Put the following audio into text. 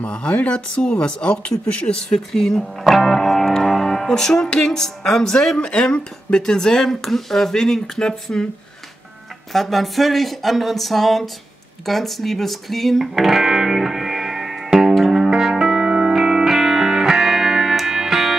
Mal Hall dazu, was auch typisch ist für Clean. Und schon klingt's am selben Amp mit denselben wenigen Knöpfen, hat man völlig anderen Sound, ganz liebes Clean.